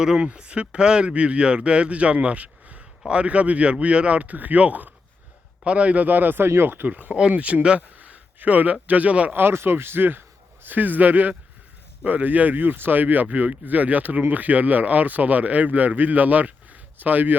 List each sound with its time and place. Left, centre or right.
0.2 s speech: right
6.8 s speech: right
7.1 s speech: right
9.3 s a man's voice: right